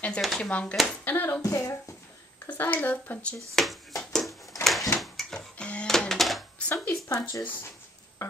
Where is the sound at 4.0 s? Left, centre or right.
Centre.